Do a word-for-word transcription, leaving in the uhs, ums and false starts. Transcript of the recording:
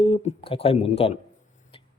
บค่อยๆหมุนก่อน